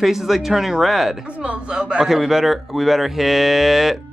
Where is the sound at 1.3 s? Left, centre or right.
Right.